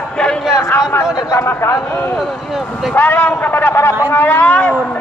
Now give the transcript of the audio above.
Kiainya aman bersama kami. Tolong kepada para pengawal.